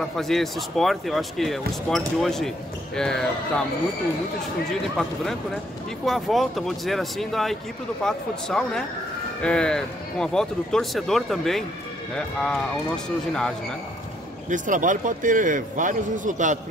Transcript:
Fazer esse esporte. Eu acho que o esporte hoje está muito, muito difundido em Pato Branco, né? E com a volta, vou dizer assim, da equipe do Pato Futsal, né? Com a volta do torcedor também, né, ao nosso ginásio, né? Nesse trabalho pode ter vários resultados.